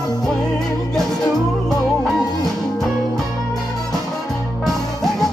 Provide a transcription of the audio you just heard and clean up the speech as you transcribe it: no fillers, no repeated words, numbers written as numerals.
Flame gets too low.